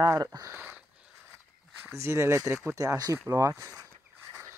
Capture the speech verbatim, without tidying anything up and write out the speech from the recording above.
Dar zilele trecute a și plouat.